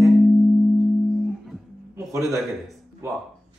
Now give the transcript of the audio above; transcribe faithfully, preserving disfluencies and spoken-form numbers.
もうこれだけです。 One。